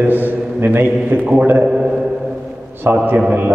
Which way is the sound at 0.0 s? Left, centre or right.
Right.